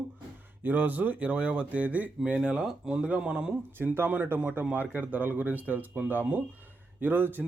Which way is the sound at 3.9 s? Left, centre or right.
Right.